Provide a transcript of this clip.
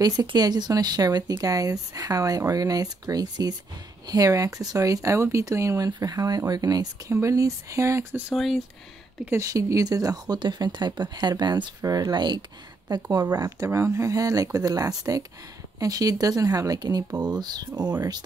Basically, I just want to share with you guys how I organize Gracie's hair accessories. I will be doing one for how I organize Kimberly's hair accessories because she uses a whole different type of headbands for like that go wrapped around her head, like with elastic, and she doesn't have like any bows or stuff.